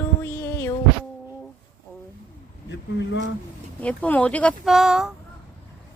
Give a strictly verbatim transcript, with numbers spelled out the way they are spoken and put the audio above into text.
예요. 예쁨 일로 와. 예쁨 어디 갔어?